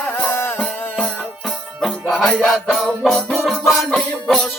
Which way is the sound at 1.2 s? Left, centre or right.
Centre.